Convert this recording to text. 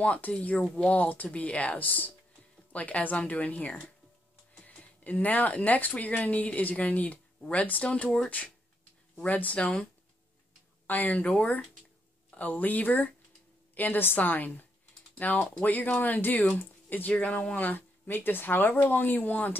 Want your wall to be as, like as I'm doing here. And now, next what you're going to need is you're going to need redstone torch, redstone, iron door, a lever, and a sign. Now, what you're going to do is you're going to want to make this however long you want.